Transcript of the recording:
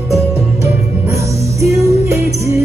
梦中的。